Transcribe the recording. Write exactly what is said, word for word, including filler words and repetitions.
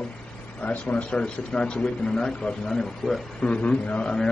That's when I started six nights a week in the nightclubs, and I never quit. Mm-hmm. You know, I mean.